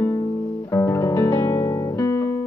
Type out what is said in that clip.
(no speech)